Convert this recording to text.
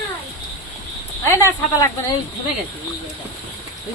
এই না, ছাতা লাগবে না, এই থেমে গেছে।